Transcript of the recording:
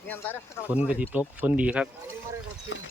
ฝนก็สิตกฝนดีครับ